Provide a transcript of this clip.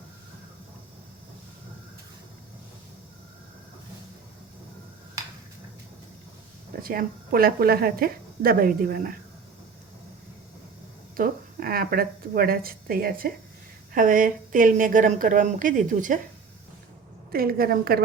પછી આમ પોલા પોલા હાથે દબાવી દેવાના. તો આ આપણા વડા તૈયાર છે. હવે તેલ મેં ગરમ કરવા મૂકી દીધું છે. તેલ ગરમ કરવા.